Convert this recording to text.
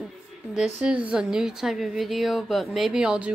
This is a new type of video, but maybe I'll do